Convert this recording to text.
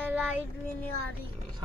Light भी नहीं आ रही।